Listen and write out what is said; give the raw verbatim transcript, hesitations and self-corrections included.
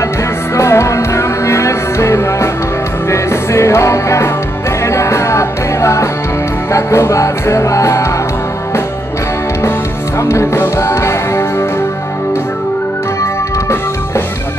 Jde z toho na mě zima, ty si holka tehda byla taková celá sametová.